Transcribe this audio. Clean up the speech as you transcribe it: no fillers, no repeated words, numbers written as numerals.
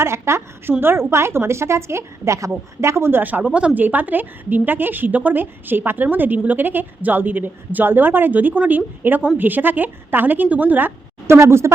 একটা সুন্দর উপায় তোমাদের সাথে আজকে দেখাবো। দেখো বন্ধুরা, সর্বপ্রথম যেই পাত্রে ডিমটাকে সিদ্ধ করবে সেই পাত্রের মধ্যে ডিমগুলোকে রেখে জল দিয়ে দেবে। জল দেওয়ার পরে যদি কোনো ডিম এরকম ভেসে থাকে তাহলে কিন্তু বন্ধুরা তোমরা বুঝতে